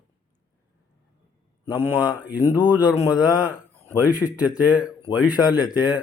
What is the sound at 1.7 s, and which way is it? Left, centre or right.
Speech, centre.